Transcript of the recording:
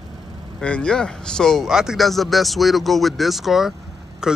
And yeah, so I think that's the best way to go with this car, because